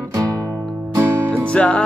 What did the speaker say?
And